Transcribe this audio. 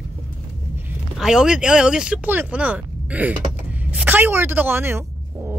아, 여기, 내가 여기 spawn했구나. 스카이월드라고 하네요.